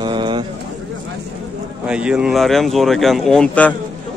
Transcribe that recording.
Mana yelinlari ham zo'r ekan, 10 ta.